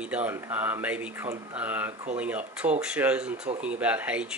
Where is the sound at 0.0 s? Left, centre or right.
Centre.